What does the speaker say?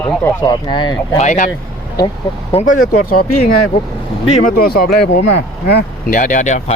ผมตรวจสอบไง ถอยครับ ผมก็จะตรวจสอบพี่ไงพี่มาตรวจสอบอะไรผมอ่ะนะ เดี๋ยวเดี๋ยวเดี๋ยว.